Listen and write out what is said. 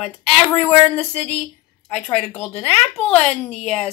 Went everywhere in the city. I tried a golden apple, and yes.